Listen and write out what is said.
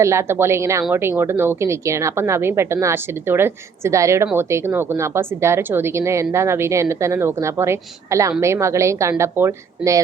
അല്ലാത്ത പോലെ ഇങ്ങനെ അങ്ങോട്ടും ഇങ്ങോട്ടും നോക്കി നിൽക്കുകയാണ്. അപ്പം നവീൻ പെട്ടെന്ന് ആശ്ചര്യത്തോടെ സിതാരയുടെ മുഖത്തേക്ക് നോക്കുന്നു. അപ്പോൾ സിതാര ചോദിക്കുന്നത്, എന്താ നവീനെ എന്നെ തന്നെ നോക്കുന്നത്? അപ്പോൾ പറയും, അല്ല, അമ്മയും മകളെയും കണ്ടപ്പോൾ.